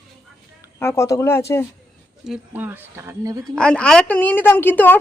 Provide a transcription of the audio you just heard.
আর কতগুলো আছে? এই 5টা আর নেবে তুমি? আর একটা নিয়ে নিতাম, কিন্তু আমার।